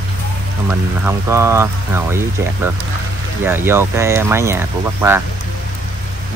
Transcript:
Mình không có ngồi dưới trẹt được. Giờ vô cái mái nhà của bác ba.